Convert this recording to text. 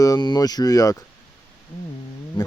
Ночью як? Не.